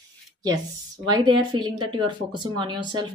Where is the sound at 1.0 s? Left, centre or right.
Centre.